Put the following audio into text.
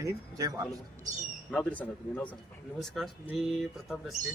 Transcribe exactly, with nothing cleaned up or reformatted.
हिंद, जय महाराष्ट्र. नाव तरी सांगा, तुम्ही नाव सांगा. नमस्कार, मी प्रताप डसके.